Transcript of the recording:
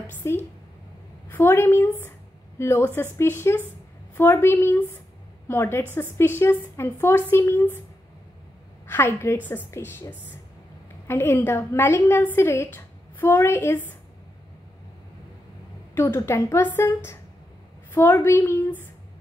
Biopsy. 4A means low suspicious, 4B means moderate suspicious, and 4C means high grade suspicious. And in the malignancy rate, 4A is 2 to 10%, 4B means